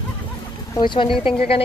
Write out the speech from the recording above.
Which one do you think you're going to